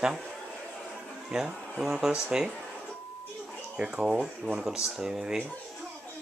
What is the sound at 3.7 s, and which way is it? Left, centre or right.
Speech, centre.